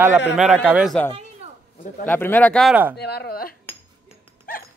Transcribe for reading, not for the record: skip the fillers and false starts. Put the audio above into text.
La primera cabeza. La primera cara. Le va a rodar.